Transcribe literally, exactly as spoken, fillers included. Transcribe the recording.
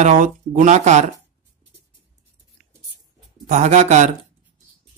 आहोत गुणाकार, भागाकार.